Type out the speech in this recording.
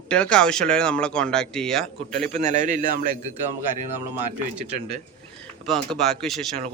കുട്ടികൾക്ക് ആവശ്യമുള്ളവർ നമ്മളെ കോൺടാക്ട് ചെയ്യുക. കുട്ടികളിപ്പോൾ നിലവിലില്ല, നമ്മൾ എഗ്ഗൊക്കെ നമ്മൾ കാര്യങ്ങൾ നമ്മൾ മാറ്റി വെച്ചിട്ടുണ്ട്. അപ്പോൾ നമുക്ക് ബാക്കി വിശേഷങ്ങൾ.